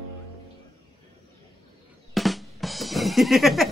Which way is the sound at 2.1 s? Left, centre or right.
Centre.